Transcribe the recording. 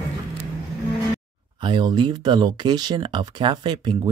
I'll leave the location of Cafe Pinguino.